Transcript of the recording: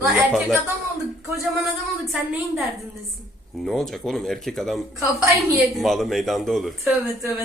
Lan erkek adam olduk, kocaman adam olduk. Sen neyin derdindesin? Ne olacak oğlum, erkek adam Kafayı mı yedin? Malı meydanda olur. Tövbe tövbe.